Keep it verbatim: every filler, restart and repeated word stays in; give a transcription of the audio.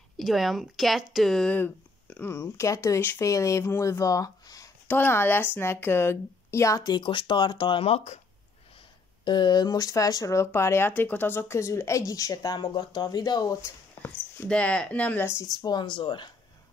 Így olyan kettő, kettő és fél év múlva talán lesznek ö, játékos tartalmak. Ö, most felsorolok pár játékot, azok közül egyik se támogatta a videót, de nem lesz itt szponzor.